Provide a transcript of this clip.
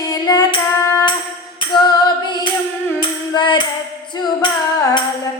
ലതാ ഗോപിയും വരച്ചു ബാല.